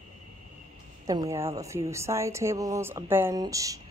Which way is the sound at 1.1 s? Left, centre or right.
Centre.